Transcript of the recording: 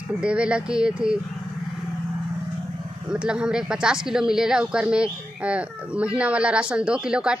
देवेला कि अथी मतलब हमरे 50 किलो मिलेला, उकर में महीना वाला राशन 2 किलो काट।